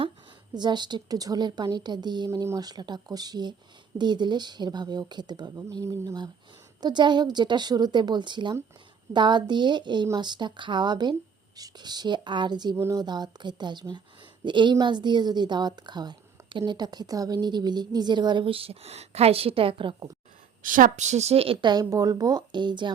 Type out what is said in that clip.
Just একটু ঝোলের পানিটা দিয়ে মানে মশলাটা কষিয়ে দিয়ে দিলে সেভাবেও খেতে পারবো বিভিন্নভাবে। তো যাই হোক, যেটা শুরুতে বলছিলাম, দাওয়াত দিয়ে এই মাছটা খাওয়াবেন, সে আর জীবনেও দাওয়াত খেতে আসবে না। এই মাছ দিয়ে যদি দাওয়াত খাওয়ায়, কেন এটা খেতে হবে নিরিবিলি, নিজের ঘরে বসে খায় সেটা একরকম। সবশেষে এটাই বলবো, এই যে।